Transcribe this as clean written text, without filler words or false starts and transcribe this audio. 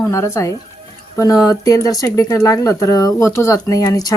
होणारच आहे, पण तेल जर सगळीकडे लागलं तर ओतू जात नाही आणि छान.